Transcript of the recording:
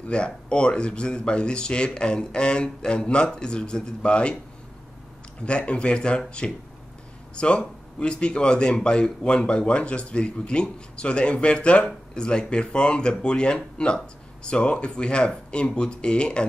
The OR is represented by this shape, and AND and NOT is represented by the inverter shape. So we'll speak about them by one by one, just very quickly. So the inverter is like perform the Boolean NOT. So if we have input A and